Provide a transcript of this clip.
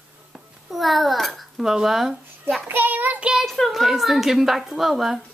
Lola. Lola? Yeah. Okay, let's get it from Lola. Okay, so then give them back to Lola.